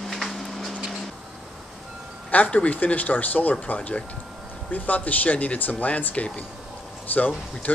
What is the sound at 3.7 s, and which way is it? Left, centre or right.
Speech, left.